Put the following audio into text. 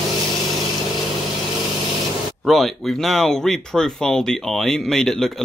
Right, we've now reprofiled the eye, made it look a